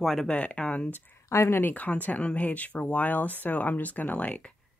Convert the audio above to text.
Quite a bit, and I haven't had any content on the page for a while, so I'm just gonna like